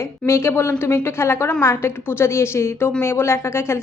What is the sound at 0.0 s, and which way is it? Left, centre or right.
A woman's voice, left.